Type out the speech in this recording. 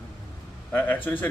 Actually.